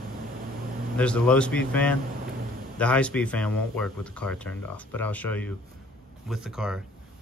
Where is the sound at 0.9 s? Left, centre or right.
Centre.